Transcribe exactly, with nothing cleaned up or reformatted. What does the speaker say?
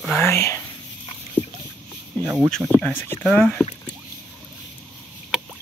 Vai. E a última aqui. Ah, essa aqui tá...